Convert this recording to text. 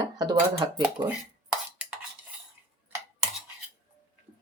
ಹದವಾಗಿ ಹಾಕಬೇಕು.